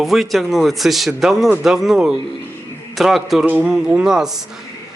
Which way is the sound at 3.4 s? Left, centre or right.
Centre.